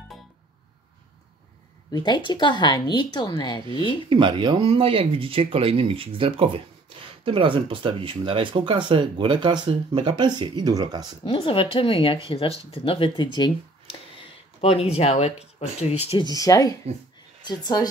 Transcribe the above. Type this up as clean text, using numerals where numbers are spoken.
Witajcie kochani, tu Mary i Mario. No i jak widzicie, kolejny miksik zdrapkowy. Tym razem postawiliśmy na rajską kasę, górę kasy, mega pensję i dużo kasy. No zobaczymy, jak się zacznie ten nowy tydzień. Poniedziałek oczywiście dzisiaj. Czy coś